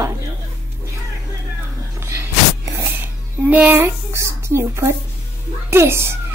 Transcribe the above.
Next, you put this.